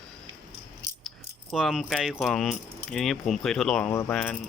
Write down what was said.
ความไกลของอย่างนี้ผมเคยทดลองประมาณ